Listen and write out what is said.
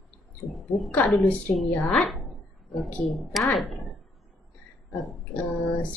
So, buka dulu StreamYard. Okey, type.